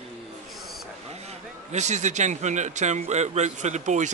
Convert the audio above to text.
This is the gentleman that wrote for the Boys.